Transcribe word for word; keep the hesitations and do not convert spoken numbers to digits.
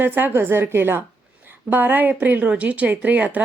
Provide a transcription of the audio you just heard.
चा गजर केला. बारा एप्रिल रोजी चैत्र यात्रा.